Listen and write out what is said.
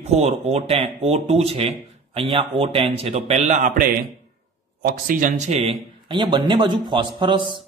4 O10 O2 છે, અહીંયા O10 છે. તો પહેલા આપણે ઓક્સિજન છે, અહીંયા બંને બાજુ ફોસ્ફરસ.